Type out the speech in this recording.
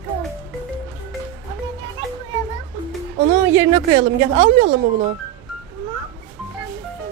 Onu nereye koyalım? Onu yerine koyalım. Gel, almayalım mı bunu? Bunu.